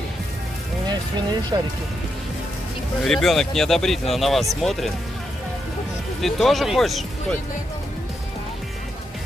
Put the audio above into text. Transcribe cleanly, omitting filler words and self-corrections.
У меня есть свиные шарики. Ребенок неодобрительно на вас смотрит. Ты тоже хочешь? Стой.